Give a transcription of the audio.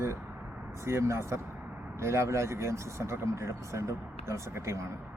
CM Nasar, Laila Village KMC central കമ്മിറ്റിയുടെ പ്രസിഡന്റും general സെക്രട്ടറിയുമാണ്.